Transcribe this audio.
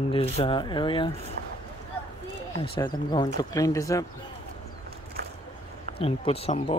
In this area, I said I'm going to clean this up and put some.